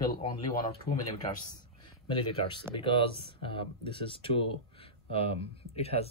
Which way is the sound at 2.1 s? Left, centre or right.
Centre.